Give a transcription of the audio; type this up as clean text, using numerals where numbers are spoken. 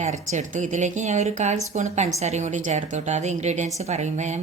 അരച്ചെടുത്തു. ഇതിലേക്ക് ഞാൻ ഒരു 1/4 സ്പൂൺ പഞ്ചസാരയും കൂടി ചേർത്തു കേട്ടോ. അത് ഇൻഗ്രീഡിയൻസ് പറയുമ്പോൾ ഞാൻ